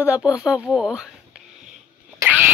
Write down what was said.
Por favor.